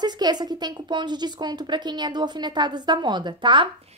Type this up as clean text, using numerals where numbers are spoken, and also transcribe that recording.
Se esqueça que tem cupom de desconto pra quem é do Alfinetadas da Moda, tá?